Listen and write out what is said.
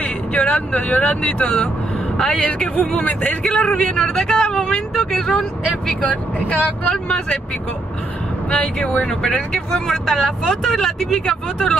Llorando, llorando y todo. Ay, es que fue un momento, es que la rubia nos da cada momento que son épicos, cada cual más épico. Ay, qué bueno, pero es que fue mortal la foto, es la típica foto.